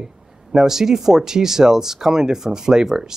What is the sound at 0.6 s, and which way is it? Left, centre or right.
Speech, centre.